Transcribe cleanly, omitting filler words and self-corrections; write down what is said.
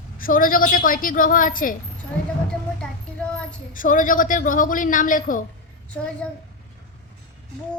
সৌরজগতে কয়টি গ্রহ আছে? সৌরজগতে মোট 8টি গ্রহ আছে। সৌরজগতের গ্রহগুলির নাম লেখো। সৌরজগৎ।